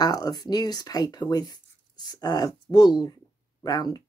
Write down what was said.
out of newspaper with wool round.